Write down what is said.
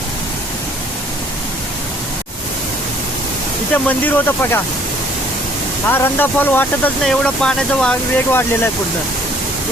इथे मंदिर होतं बघा. हा रंधा फॉल वाटतच नाही, एवढं पाण्याचा वेग वाढलेला आहे पूर्ण.